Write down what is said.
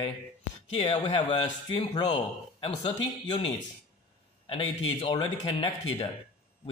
Here we have a StreamPro M30 unit, and it is already connected.